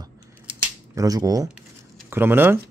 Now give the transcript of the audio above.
열어주고, 그러면은.